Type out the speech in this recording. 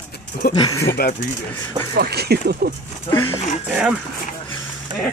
I feel bad for you guys. Fuck you. Damn.